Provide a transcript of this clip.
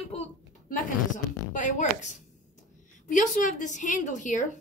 Simple mechanism, but it works. We also have this handle here.